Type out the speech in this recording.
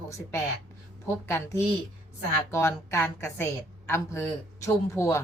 68 พบกันที่สหกรณ์การเกษตรอำเภอชุมพวง